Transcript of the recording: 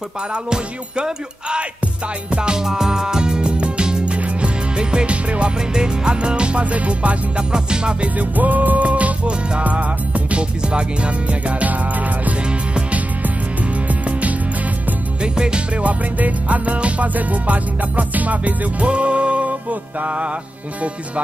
Foi para longe o câmbio, ai, tá entalado. Bem feito pra eu aprender a não fazer bobagem. Da próxima vez eu vou botar um Volkswagen na minha garagem. Bem feito pra eu aprender a não fazer bobagem. Da próxima vez eu vou botar um Volkswagen.